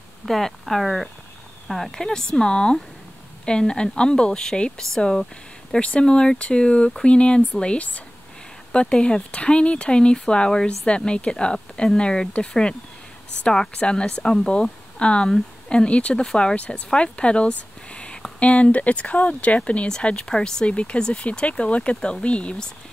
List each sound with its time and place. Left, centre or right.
0.2 s a woman's voice: centre; by 8.0 s left
9.0 s speech: left
13.4 s a woman's voice: centre